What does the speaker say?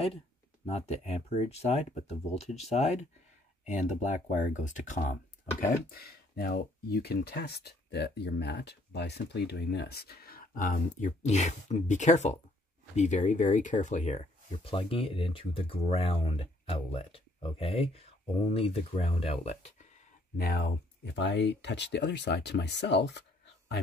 Not the amperage side, but the voltage side, and the black wire goes to COM, okay? Now, you can test your mat by simply doing this. Be careful. Be very, very careful here. You're plugging it into the ground outlet, okay? Only the ground outlet. Now, if I touch the other side to myself, I'm